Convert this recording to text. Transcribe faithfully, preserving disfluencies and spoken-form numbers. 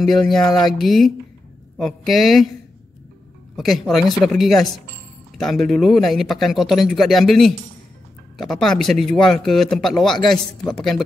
Ambilnya lagi. Oke. Oke, orangnya sudah pergi guys. Kita ambil dulu. Nah, ini pakaian kotornya juga diambil nih. Gak apa-apa, bisa dijual ke tempat loak guys. Tempat pakaian bekas.